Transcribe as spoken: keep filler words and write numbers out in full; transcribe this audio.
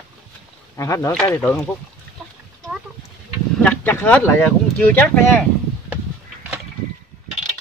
Ăn hết nửa cái thì tượng không Phúc? Chắc chắc hết là cũng chưa chắc nha.